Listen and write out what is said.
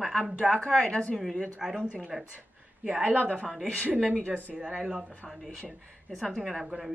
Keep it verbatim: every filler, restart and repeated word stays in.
I'm darker. It doesn't really, I don't think that, yeah, I love the foundation. Let me just say that I love the foundation. It's something that I'm gonna